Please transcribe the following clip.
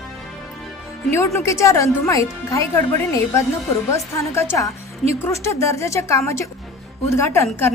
निवडणुकीच्या रणधुमाळीत घाई गडबडीने बदनापूर बस स्थानकाच्या निकृष्ट दर्जाच्या कामाचे उद्घाटन.